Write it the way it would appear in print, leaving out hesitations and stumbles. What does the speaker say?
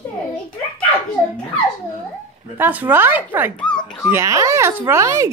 That's right, Frank. Yeah, that's right.